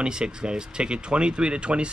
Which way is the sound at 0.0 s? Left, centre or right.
Right.